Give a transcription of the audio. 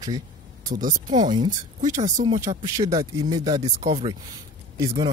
To this point, which I so much appreciate that he made that discovery. Is going to